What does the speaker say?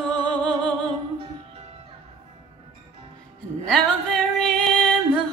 And out there in the